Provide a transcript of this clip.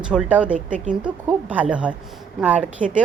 ঝোলটাও দেখতে কিন্তু খুব ভালো হয় আর খেতে।